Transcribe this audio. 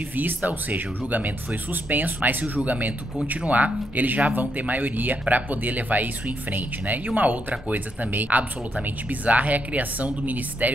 Vista, ou seja, o julgamento foi suspenso, mas se o julgamento continuar, eles já vão ter maioria para poder levar isso em frente, né? E uma outra coisa também absolutamente bizarra é a criação do Ministério